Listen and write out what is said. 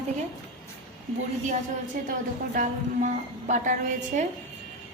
থেকে বড়ি দেওয়া চলছে। তো দেখো ডাল মা বাটা রয়েছে।